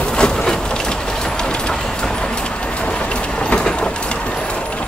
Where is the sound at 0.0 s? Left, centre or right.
Centre.